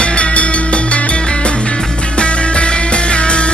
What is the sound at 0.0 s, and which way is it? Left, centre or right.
Music, left.